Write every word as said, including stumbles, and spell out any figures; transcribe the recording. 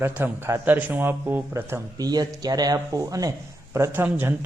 પ્રથમ ખાતર શું આપવું, પ્રથમ પિયત ક્યારે આપવું અને પ્રથમ જંતુ.